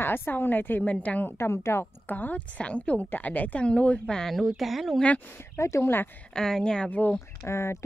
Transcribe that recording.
Ở sau này thì mình trồng trọt có sẵn chuồng trại để chăn nuôi và nuôi cá luôn ha. Nói chung là nhà vườn.